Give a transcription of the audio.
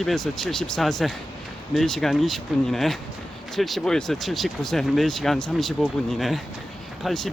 10에서 74세 4시간 20분 이내, 75에서 79세 4시간 35분 이내, 80.